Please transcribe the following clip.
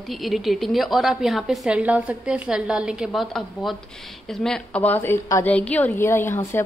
ही irritating है। और आप यहाँ पे सेल डाल सकते हैं, सेल डालने के बाद आप बहुत इसमें आवाज़ आ जाएगी। और ये रहा, यहाँ से आप।